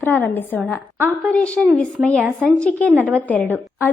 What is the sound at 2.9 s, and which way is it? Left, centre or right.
Speech, right.